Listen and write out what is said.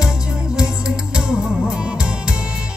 做袂成功。